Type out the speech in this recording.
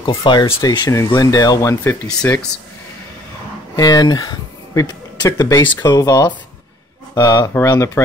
Local fire station in Glendale, 156, and we took the base cove off around the